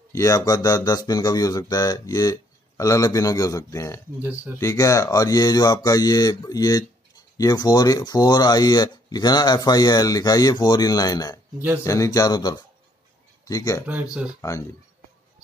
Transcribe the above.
ये आपका 10 पिन का भी हो सकता है, ये अलग अलग पिनों के हो सकते हैं। Yes sir. ठीक है। और ये जो आपका ये 4 I है लिखा ना, FIL लिखा है, ये 4 इन लाइन है। Yes sir. यानी चारों तरफ। ठीक है। Right sir. हाँ जी।